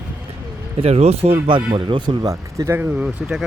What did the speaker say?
এটা রসুলবাগ বলে, রসুলবাগ, চিটাগাং।